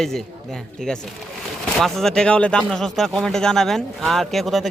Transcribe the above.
এই যে হ্যাঁ ঠিক আছে, 5000 টাকা হলে দাম না সস্তা, কমেন্টে জানাবেন। আর কে কোথা থেকে।